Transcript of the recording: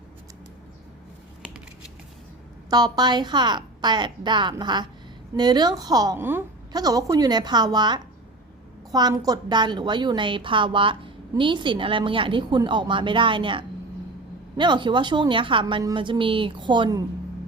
ต่อไปค่ะ8ดาบนะคะ ในเรื่องของถ้าเกิดว่าคุณอยู่ในภาวะ ความกดดันหรือว่าอยู่ในภาวะหนี้สินอะไรบางอย่างที่คุณออกมาไม่ได้เนี่ย แม่หมอคิดว่าช่วงนี้ค่ะมันจะมีคน